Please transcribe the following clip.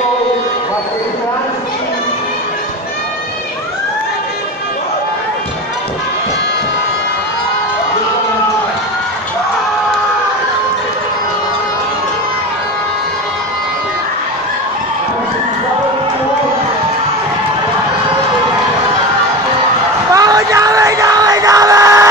Dávej, dávej, dávej, dávej!